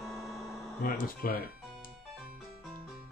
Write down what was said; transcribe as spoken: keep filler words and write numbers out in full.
Right, let's play it.